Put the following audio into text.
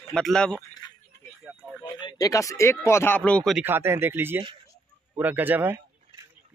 मतलब एक पौधा आप लोगों को दिखाते हैं, देख लीजिए पूरा गजब है।